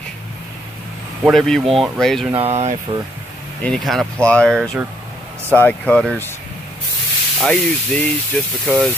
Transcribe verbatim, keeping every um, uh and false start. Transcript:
Whatever you want, razor knife or any kind of pliers or side cutters. I use these just because.